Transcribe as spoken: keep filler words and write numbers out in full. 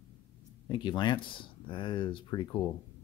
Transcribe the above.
Thank you, Lance. That is pretty cool.